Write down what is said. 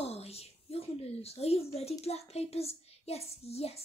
You're gonna lose. Are you ready, Black Papers? Yes, yes.